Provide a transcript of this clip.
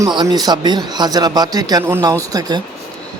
আমি Sabbir, Hazra batik and ওড়না house থেকে।